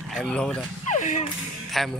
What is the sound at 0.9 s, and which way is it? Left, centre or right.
Speech, left.